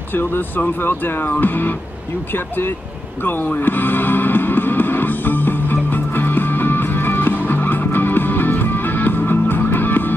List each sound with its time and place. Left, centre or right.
0.1 s speech: left
3.4 s music: left